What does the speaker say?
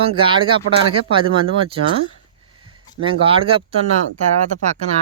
గాడి కప్పడానికి 10 మంది వచ్చాం. మేము గాడి కప్పుతున్నాం. తర్వాత పక్కన.